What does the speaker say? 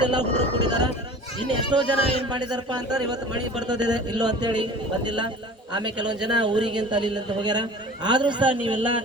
ಎಲ್ಲ ಹುಡುಗರು ಕೂಡಿದಾರ. ಇನ್ನು ಎಷ್ಟೋ ಜನ ಏನ್ ಮಾಡಿದಾರಪ್ಪ ಅಂತಾರೆ, ಇವತ್ತು ಮಳಿ ಬರ್ತದೆ ಇಲ್ಲೋ ಅಂತೇಳಿ ಬಂದಿಲ್ಲ. ಆಮೇಲೆ ಕೆಲವೊಂದ್ ಜನ ಊರಿಗೆ ಅಂತ ಅಲ್ಲಿ ಇಲ್ಲಿ ಅಂತ ಹೋಗ್ಯಾರ. ಆದ್ರೂ ಸಹ ನೀವೆಲ್ಲ.